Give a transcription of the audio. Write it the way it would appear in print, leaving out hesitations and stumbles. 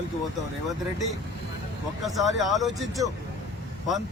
పోతావు రేవంత్ రెడ్డి, ఒక్కసారి ఆలోచించు.